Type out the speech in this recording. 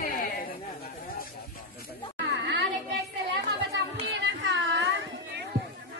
เด็กๆเสร็จแล้วมาประจำที่นะคะ